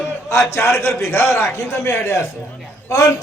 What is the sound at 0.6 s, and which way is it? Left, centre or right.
A man's voice, left.